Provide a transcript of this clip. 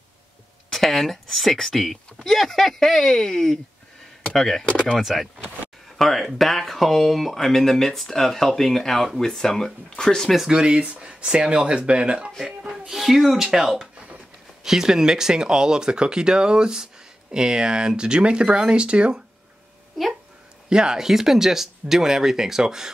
1060. Yay! Okay, go inside. All right, back home. I'm in the midst of helping out with some Christmas goodies. Samuel has been a huge help. He's been mixing all of the cookie doughs. And did you make the brownies too? Yep. Yeah, he's been just doing everything. So